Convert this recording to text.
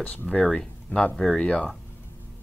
It's not very.